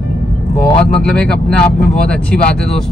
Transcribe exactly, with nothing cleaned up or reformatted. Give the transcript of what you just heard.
बहुत मतलब एक अपने आप में बहुत अच्छी बात है दोस्तों।